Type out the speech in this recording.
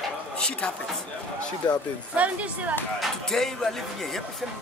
Shit happens. Shit happens. Today we are living a happy family.